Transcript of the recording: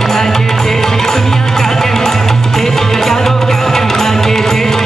ये देश दुनिया का कहना, देश का यारो क्या कहना, ये देश।